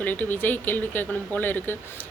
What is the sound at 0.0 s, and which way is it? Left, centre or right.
A woman's voice, left.